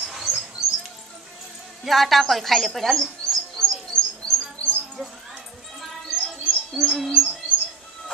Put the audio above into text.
જો આ ટાંકો ખાઈ લે પડ્યા.